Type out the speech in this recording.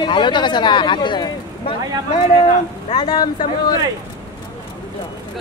हलवता कशाला हात? मॅडम, मॅडम समोर.